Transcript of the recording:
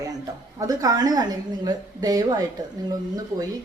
കേട്ടോ. അത് കാണുകയാണെങ്കിൽ നിങ്ങൾ ദയവായിട്ട് നിങ്ങളൊന്ന് പോയി.